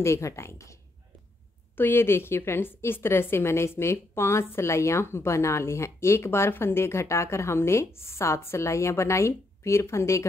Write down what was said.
घटाएंगे। तो ये देखिए फ्रेंड्स, इस तरह से मैंने इसमें 5 सिलाइयाँ बना ली हैं। एक बार फंदे घटाकर हमने 7 सिलाइयाँ बनाई, फिर फंदे।